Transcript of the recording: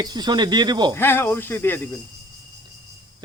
ডেসক্রিপশনে দিয়ে দিব। হ্যাঁ হ্যাঁ, অবশ্যই দিয়ে দিবেন।